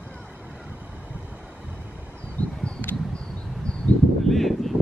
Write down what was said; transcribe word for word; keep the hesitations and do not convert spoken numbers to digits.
Леди.